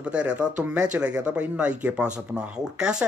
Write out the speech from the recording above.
बता रहा था, तो मैं चला गया था भाई नाई के पास अपना। और कैसा।